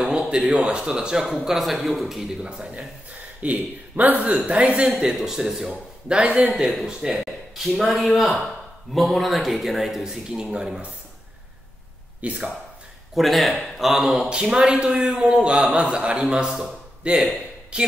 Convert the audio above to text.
思ってるような人たちは、ここから先よく聞いてくださいね。いい？まず大前提としてですよ。大前提として、決まりは守らなきゃいけないという責任があります。いいですか？これね、決まりというものがまずありますと。で、基